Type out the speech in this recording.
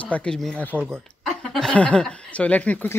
Package mean? I forgot. So let me quickly.